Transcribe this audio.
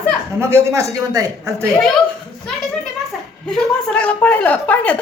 मग योग्य मासा जिवंत आहे, हलतोय. सोंडे सोंडे मासा. मासा लागला पळायला पाण्यात.